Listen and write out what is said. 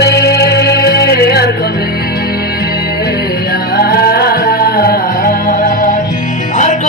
আর কবে, আর।